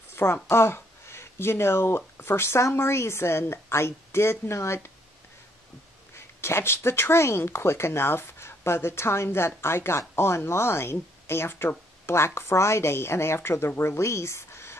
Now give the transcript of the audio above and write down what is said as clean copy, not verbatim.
From, oh, you know, for some reason I did not catch the train quick enough by the time that I got online after Black Friday and after the release.